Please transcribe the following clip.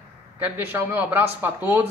Quero deixar o meu abraço para todos.